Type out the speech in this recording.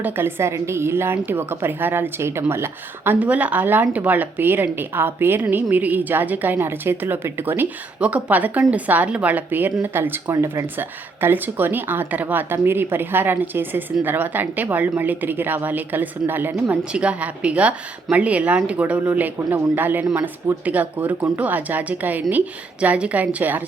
కలిశారండి ఇలాంటి ఒక పరిహారాలు చేయటం వల్ల. అందువల్ల అలాంటి వాళ్ళ పేరండి, ఆ పేరుని మీరు ఈ జాజికాయని అరచేతిలో పెట్టుకొని ఒక 11 సార్లు వాళ్ళ పేరును తలుచుకోండి ఫ్రెండ్స్. తలుచుకొని ఆ తర్వాత మీరు ఈ పరిహారాన్ని చేసేసిన తర్వాత, అంటే వాళ్ళు మళ్ళీ తిరిగి రావాలి, కలిసి ఉండాలి అని మంచిగా హ్యాపీగా మళ్ళీ ఎలాంటి గొడవలు లేకుండా ఉండాలి అని మనస్ఫూర్తిగా కోరుకుంటూ ఆ జాజికాయని.